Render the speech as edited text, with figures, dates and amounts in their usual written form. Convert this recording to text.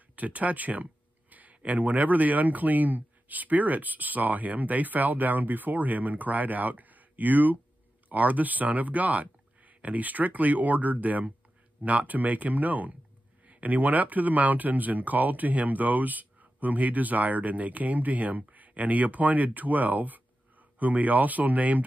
to touch him. And whenever the unclean spirits saw him, they fell down before him and cried out, "You are the Son of God." And he strictly ordered them not to make him known. And he went up to the mountains and called to him those whom he desired, and they came to him. And he appointed 12, whom he also named